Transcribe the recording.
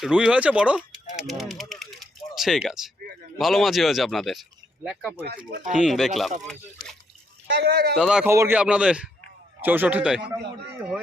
রুই হয়েছে বড়? ঠিক আছে, ভালো মাছই হয়েছে আপনাদের। দেখলাম। দাদা, খবর কি আপনাদের 64টায়?